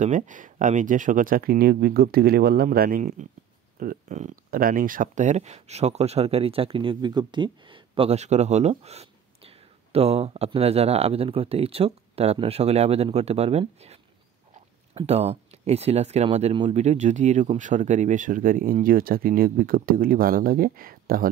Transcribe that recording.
মাধ্যমে আমি যে সকল চাকরি নিয়োগ বিজ্ঞপ্তিগুলি বললাম, রানিং রানিং সপ্তাহের সকল সরকারি চাকরি নিয়োগ বিজ্ঞপ্তি প্রকাশ করা হলো। তো আপনারা যারা আবেদন করতে ইচ্ছুক তারা আপনারা সকলে আবেদন করতে পারবেন। তো এই ছিল আজকের আমাদের মূল ভিডিও। যদি এরকম সরকারি, বেসরকারি, এনজিও চাকরি নিয়োগ বিজ্ঞপ্তিগুলি ভালো লাগে তাহলে।